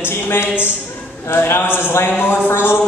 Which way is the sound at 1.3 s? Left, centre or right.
Left.